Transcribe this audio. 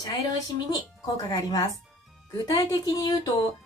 茶色いシミに効果があります。具体的に言うと、